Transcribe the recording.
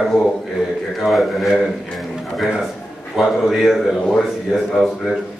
Que acaba de tener en apenas 4 días de labores y ya está usted.